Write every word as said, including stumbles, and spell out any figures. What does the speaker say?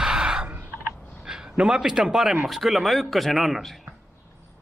No mä pistän paremmaksi, kyllä mä ykkösen annan sille.